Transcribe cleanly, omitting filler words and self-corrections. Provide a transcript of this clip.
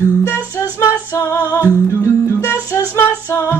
This is my song. This is my song.